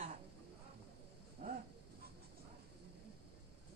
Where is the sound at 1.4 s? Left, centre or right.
Right.